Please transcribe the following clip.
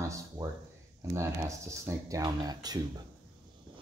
For it, and that has to snake down that tube.